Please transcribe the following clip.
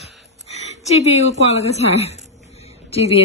这边又挂了个彩，这边。